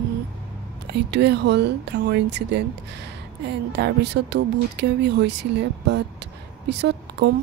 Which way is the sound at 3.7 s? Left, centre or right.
Right.